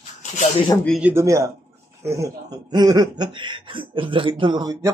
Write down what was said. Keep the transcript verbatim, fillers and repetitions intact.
Sabi ng video dumi ah. Ang sakit ng lupit niya.